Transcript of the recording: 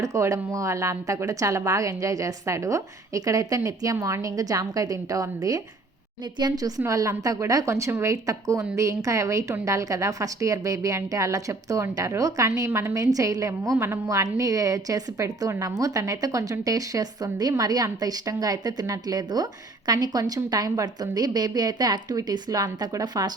ఆడుకోవడము అలా అంతా కూడా చాలా బాగా ఎంజాయ్ చేస్తాడు. ఇక్కడైతే నిత్య మార్నింగ్ జామకాయ తింటూ ఉంది. నిత్యాన్ని చూసిన వాళ్ళంతా కూడా కొంచెం వెయిట్ తక్కువ ఉంది, ఇంకా వెయిట్ ఉండాలి కదా first year baby అంటే అలా చెప్తూ ఉంటారు. కానీ మనం ఏం చేయలేము, మనము అన్నీ చేసి పెడుతూ ఉన్నాము. తనైతే కొంచెం టేస్ట్ చేస్తుంది, మరీ అంత ఇష్టంగా అయితే తినట్లేదు. కానీ కొంచెం టైం పడుతుంది. బేబీ అయితే యాక్టివిటీస్లో అంతా కూడా ఫాస్ట్.